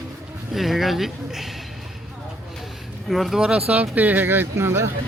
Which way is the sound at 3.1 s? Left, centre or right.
Centre.